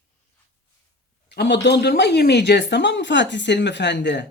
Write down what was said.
Ama dondurma yemeyeceğiz, tamam mı Fatih Selim Efendi?